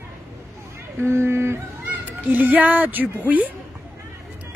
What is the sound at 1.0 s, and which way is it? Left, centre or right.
Speech, right.